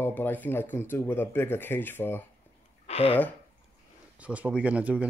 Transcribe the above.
But I think I can do with a bigger cage for her. So that's what we're gonna do. We're gonna